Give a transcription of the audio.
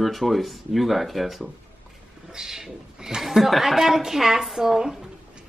Your choice. You got castle. So I got a castle.